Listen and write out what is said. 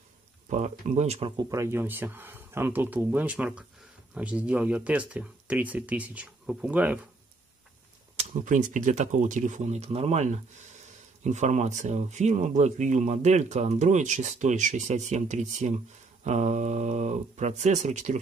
По бенчмарку пройдемся. AnTuTu бенчмарк. Значит, сделал я тесты. 30 тысяч попугаев. Ну, в принципе, для такого телефона это нормально. Информация. Фирма Blackview, моделька, Android 6, 6737, процессор.